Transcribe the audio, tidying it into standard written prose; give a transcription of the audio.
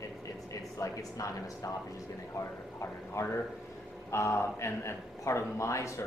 It's like it's not going to stop. It's just going to get harder, harder and harder. And part of my sort